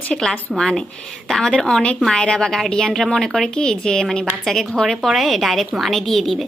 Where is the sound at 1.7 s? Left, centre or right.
Centre.